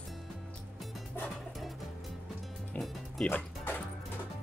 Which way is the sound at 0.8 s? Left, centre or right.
Centre.